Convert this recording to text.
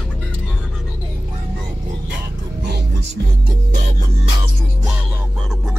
They learn how to open up a locker, blowing smoke up out my nostrils while I ride up with.